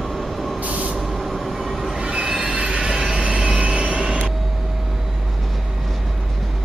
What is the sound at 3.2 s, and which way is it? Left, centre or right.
Vehicle, right.